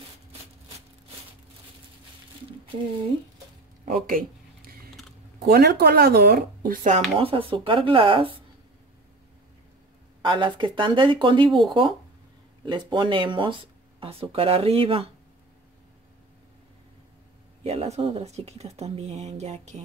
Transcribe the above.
Ok. Ok. Con el colador usamos azúcar glass. A las que están con dibujo les ponemos azúcar arriba. Y a las otras chiquitas también, ya que.